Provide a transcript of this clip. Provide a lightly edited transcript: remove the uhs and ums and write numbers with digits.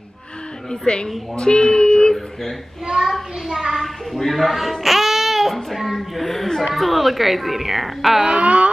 He's saying cheese. Okay. Well, you're not. 1 second, you get it in a second. It's a little crazy in here.